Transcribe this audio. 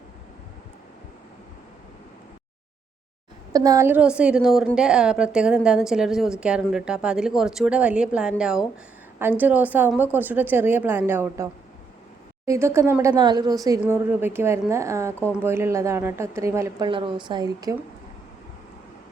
ഇപ്പോൾ 4 റോസ് 200-ന്റെ പ്രത്യേകത എന്താണെന്ന് ചിലർ ചോദിക്കാറുണ്ട് കേട്ടോ. അപ്പോൾ അതിൽ കുറച്ചുകൂടെ വലിയ പ്ലാന്റ് ആവും. 5 റോസ് ആകുമ്പോൾ കുറച്ചുകൂടെ ചെറിയ പ്ലാന്റ് ആവും കേട്ടോ. ഇതൊക്കെ നമ്മുടെ 4 റോസ് 200 രൂപയ്ക്ക് വരുന്ന കോംബോയിലുള്ളതാണ് കേട്ടോ. ഇത്രയും വലിപ്പമുള്ള റോസായിരിക്കും.